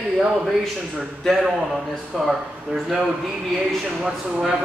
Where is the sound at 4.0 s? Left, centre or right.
Centre.